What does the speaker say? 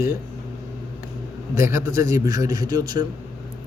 দেখাতে চাই যে বিষয়টি, সেটি হচ্ছে।